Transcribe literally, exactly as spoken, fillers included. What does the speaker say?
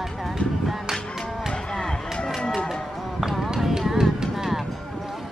Thân dân với đại thừa cõi an lạc.